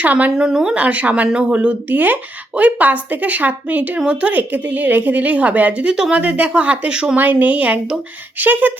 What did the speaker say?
সামান্য নুন আর সামান্য হলুদ দিয়ে ওই 5 থেকে 7 মিনিটের মতো রেখে দিলেই হবে। আর যদি তোমাদের দেখো হাতে সময় নেই একদম, সেক্ষেত্রে